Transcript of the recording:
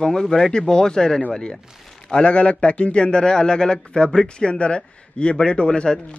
पाऊंगा कि वैरायटी बहुत सारी रहने वाली है, अलग अलग पैकिंग के अंदर है, अलग अलग फैब्रिक्स के अंदर है। ये बड़े टॉवल हैं शायद।